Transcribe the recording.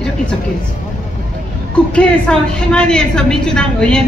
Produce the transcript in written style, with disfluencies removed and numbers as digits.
이렇게 적혀 있습니다. 국회에서 행안위에서 민주당 의원.